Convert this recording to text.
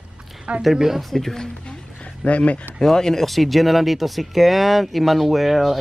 Interview, video. Na, may, yun, in-oxygen na lang dito si Kent Emmanuel.